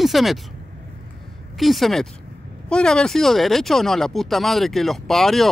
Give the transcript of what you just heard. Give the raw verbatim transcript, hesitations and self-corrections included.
quince metros. quince metros. ¿Podría haber sido derecho o no? La puta madre que los parió.